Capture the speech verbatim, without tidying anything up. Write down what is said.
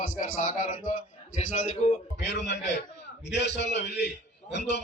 గారి సహకారంతో చేసినందుకు. పేరుందంటే విదేశాల్లో వెళ్ళి ఎంతో.